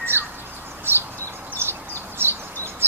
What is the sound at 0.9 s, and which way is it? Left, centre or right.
Bird, right.